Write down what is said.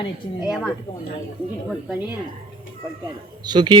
ఏమా ఇంటికి కొట్టుకొని కొట్టాడు. సుఖీ.